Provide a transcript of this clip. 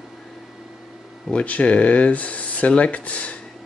which is select.